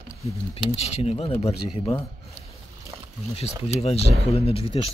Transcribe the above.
1,5 cieniowane bardziej chyba. Można się spodziewać, że kolejne drzwi też.